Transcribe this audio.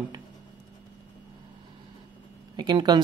I can